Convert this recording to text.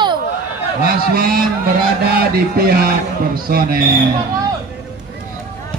Laswan berada di pihak personel.